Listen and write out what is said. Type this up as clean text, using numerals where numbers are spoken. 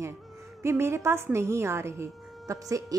हैं। वे मेरे पास नहीं आ रहे। तब से।